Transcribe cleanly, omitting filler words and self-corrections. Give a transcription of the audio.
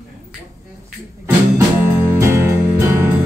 (no speech)